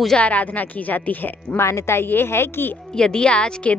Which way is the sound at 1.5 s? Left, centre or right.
Left.